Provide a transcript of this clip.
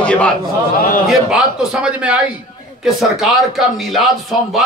ये बात तो समझ में आई कि सरकार का मीलाद सोमवार।